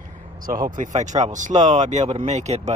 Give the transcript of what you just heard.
So hopefully if I travel slow, I'll be able to make it. But